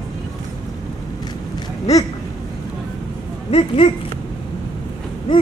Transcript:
Nick! Nick, Nick!